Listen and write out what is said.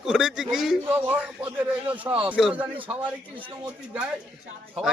করেছি কি? পদে রইল সব জানি সবারই কৃষ্ণমূর্তি যায়।